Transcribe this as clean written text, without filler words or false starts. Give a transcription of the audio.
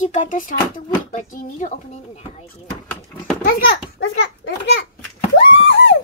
You got the start of the week, but you need to open it now if you want to. Let's go! Let's go! Let's go! Woo!